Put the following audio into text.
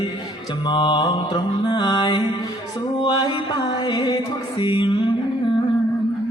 จะมองตรงไหน สวยไปทุกสิ่ง